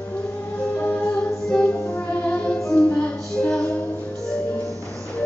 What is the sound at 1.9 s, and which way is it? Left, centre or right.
Music, left.